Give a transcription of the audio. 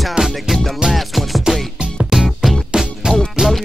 Time to get the last one straight. Oh, blow.